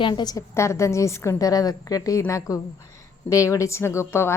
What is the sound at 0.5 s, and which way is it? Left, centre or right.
A woman's voice, left.